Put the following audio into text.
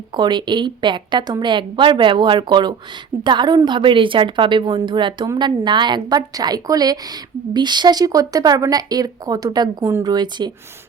করে। এই প্যাকটা তোমরা একবার ব্যবহার করো, দারুণভাবে রেজাল্ট পাবে বন্ধুরা। তোমরা না একবার ট্রাই করলে বিশ্বাসই করতে পারবে না এর কতটা গুণ রয়েছে।